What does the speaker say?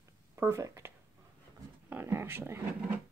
Perfect. Not actually.